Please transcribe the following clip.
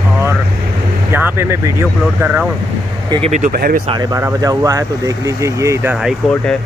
और यहाँ पे मैं वीडियो अपलोड कर रहा हूँ क्योंकि अभी दोपहर में 12:30 बजा हुआ है। तो देख लीजिए ये इधर हाई कोर्ट है।